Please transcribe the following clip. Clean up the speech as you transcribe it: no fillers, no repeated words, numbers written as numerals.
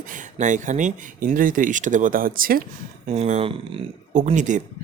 না, এখানে ইন্দ্রজিতের ইষ্ট দেবতা হচ্ছে অগ্নিদেব।